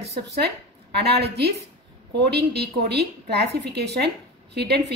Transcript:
Perception, analogies, coding, decoding, classification, hidden.